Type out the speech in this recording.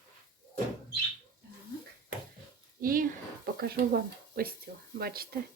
Так. І покажу вам ось цю, бачите?